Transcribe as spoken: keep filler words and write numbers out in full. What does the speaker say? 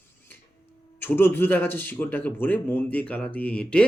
ছোটো ধুতরা গাছের শিকড়টাকে ভরে মোম দিয়ে গালা দিয়ে এঁটে।